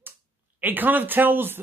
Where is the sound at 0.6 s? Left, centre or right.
Right.